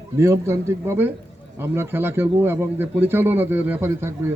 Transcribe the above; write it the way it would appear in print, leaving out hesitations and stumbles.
নিয়মতান্ত্রিকভাবে আমরা খেলা খেলবো এবং যে পরিচালনা যে রেফারি থাকবে।